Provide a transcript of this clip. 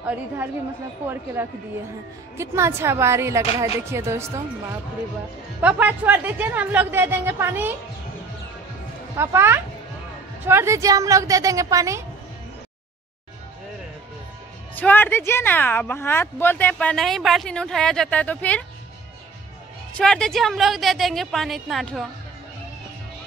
और इधर भी मतलब कोर के रख दिए हैं। कितना अच्छा बारी लग रहा है देखिए दोस्तों, बाप रे बाप। पापा छोड़ दीजिए ना, हम लोग दे देंगे पानी। पापा छोड़ दीजिए, हम लोग दे देंगे पानी, छोड़ दीजिए ना। अब हाथ बोलते हैं पर नहीं, बाल्टी नहीं उठाया जाता है तो फिर छोड़ दीजिए, हम लोग दे देंगे पानी इतना ठो।